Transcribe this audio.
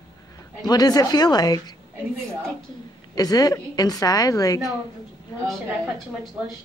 What does it feel like? Anything sticky. Is it inside? Like No, the lotion. I put too much lotion.